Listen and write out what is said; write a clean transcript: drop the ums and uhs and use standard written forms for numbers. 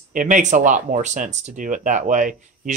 It makes a lot more sense to do it that way.